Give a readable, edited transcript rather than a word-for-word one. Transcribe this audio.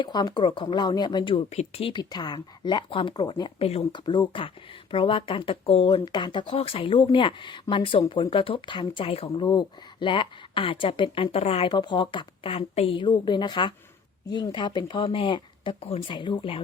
ความโกรธของเราเนี่ยมันอยู่ผิดที่ผิดทาง และความโกรธเนี่ยไปลงกับลูกค่ะ เพราะว่าการตะโกน การตะคอกใส่ลูกเนี่ยมันส่งผลกระทบทางใจของลูก และอาจจะเป็นอันตรายพอๆกับการตีลูกด้วยนะคะ ยิ่งถ้าเป็นพ่อแม่ตะโกนใส่ลูกแล้ว